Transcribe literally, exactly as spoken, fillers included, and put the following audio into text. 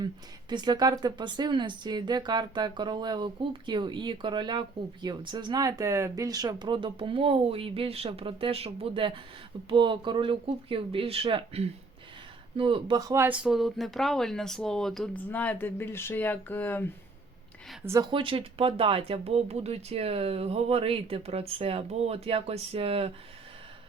Після карти пасивності йде карта королеви кубків і короля кубків. Це, знаєте, більше про допомогу і більше про те, що буде по королю кубків більше. Ну, бахвальство тут неправильне слово, тут, знаєте, більше як е, захочуть подати, або будуть е, говорити про це, або от якось. Е,